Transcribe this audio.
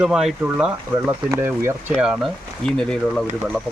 ായിട്ടുള്ള വെള്ളത്തിന്റെ ഉയർച്ചയാണ് ഈ നിലയിലുള്ള ഒരു വെള്ളപ്പൊക്കം.